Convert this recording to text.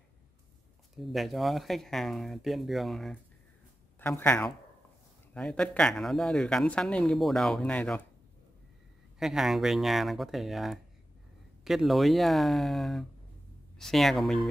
Để cho khách hàng tiện đường tham khảo. Đấy, tất cả nó đã được gắn sẵn lên cái bộ đầu thế này rồi. Khách hàng về nhà là có thể kết nối xe của mình.